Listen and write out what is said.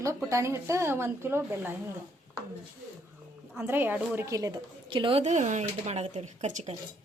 Kilo ಪುಟಾಣಿ ಹಿಟ್ಟು, 1 kilo ಬೆಲ್ಲ ಹಿಂಗೆ. ಅಂದ್ರೆ 2.5 ಕಿಲೋದು ಇದು ಮಾಡಾಕತ್ತೀವಿ ರೀ ಕರ್ಚಿಕಾಯಿ.